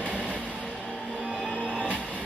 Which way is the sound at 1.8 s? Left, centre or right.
Left.